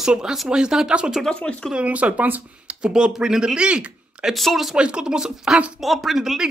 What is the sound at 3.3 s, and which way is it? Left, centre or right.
Speech, centre.